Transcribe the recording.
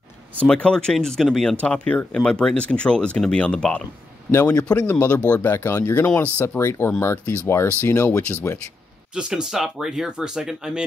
So my color change is going to be on top here, and my brightness control is going to be on the bottom. Now, when you're putting the motherboard back on, you're going to want to separate or mark these wires so you know which is which. Just going to stop right here for a second. I made